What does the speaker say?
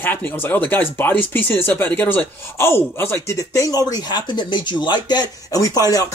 Happening. I was like, oh, the guy's body's piecing itself back together. I was like, oh, I was like, did the thing already happen that made you like that? And we find out.